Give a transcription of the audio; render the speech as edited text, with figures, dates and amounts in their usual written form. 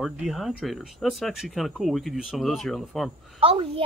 Dehydrators. That's actually kind of cool. We could use some of those here on the farm. Oh, yeah.